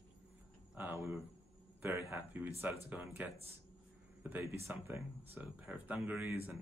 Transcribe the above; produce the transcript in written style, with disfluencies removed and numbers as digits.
We were very happy. We decided to go and get the baby something, so a pair of dungarees and